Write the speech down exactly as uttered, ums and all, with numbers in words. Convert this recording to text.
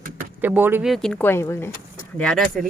จะโบรีวิวกินกล้วยให้เบิ่งแหน่ เดี๋ยวเด้อสิ